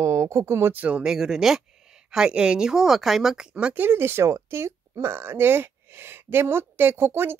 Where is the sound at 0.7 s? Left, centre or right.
Centre.